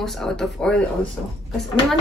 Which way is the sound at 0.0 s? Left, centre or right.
Centre.